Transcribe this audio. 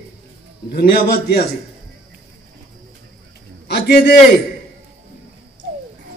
Dhanyabad di ase. Age te.